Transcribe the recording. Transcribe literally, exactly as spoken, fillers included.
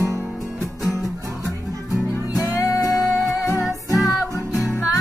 And yes, I would give my